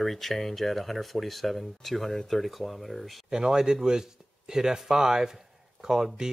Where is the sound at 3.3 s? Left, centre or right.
Centre.